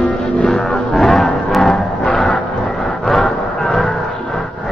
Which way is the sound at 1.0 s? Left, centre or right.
Centre.